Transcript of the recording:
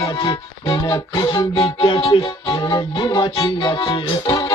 Acı. Yine kışın biterdi, geleyim açı açı.